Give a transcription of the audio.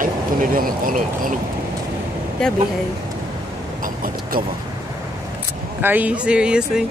Putting it on the. That behave. I'm undercover. Are you seriously?